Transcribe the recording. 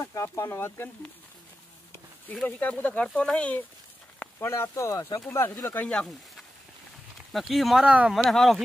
કાપવાનો વાત કરી. પીલો શિકાર હું તો કરતો નહીં, પણ આ તો શંકુબા કીધું કઈ નાખું નક્કી મારા મને હારો.